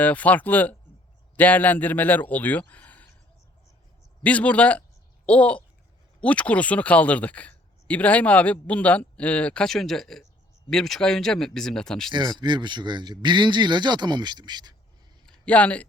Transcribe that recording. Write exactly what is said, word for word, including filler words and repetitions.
Farklı değerlendirmeler oluyor. Biz burada o uç kurusunu kaldırdık. İbrahim abi bundan e, kaç önce, bir buçuk ay önce mi bizimle tanıştınız? Evet, bir buçuk ay önce. Birinci ilacı atamamıştım işte. Yani.